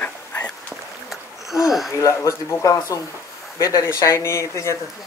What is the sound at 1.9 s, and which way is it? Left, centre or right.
Speech, left.